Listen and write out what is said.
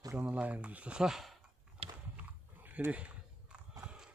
खुट्टामा लागेको जस्तो छ। फेरि।